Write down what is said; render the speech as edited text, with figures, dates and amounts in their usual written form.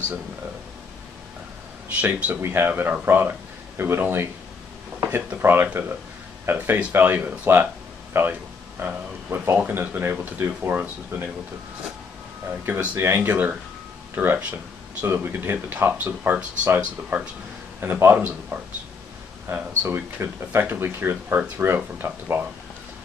And shapes that we have in our product. It would only hit the product at a face value, at a flat value. What Vulcan has been able to do for us has been able to give us the angular direction so that we could hit the tops of the parts, the sides of the parts, and the bottoms of the parts. So we could effectively cure the part throughout from top to bottom.